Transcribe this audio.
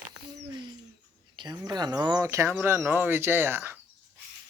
ಕ್ಯಾಮ್ರಾನೋ ಕ್ಯಾಮ್ರಾನೋ ವಿಜಯ.